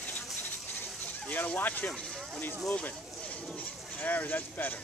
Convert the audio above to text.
You got to watch him when he's moving. There, that's better.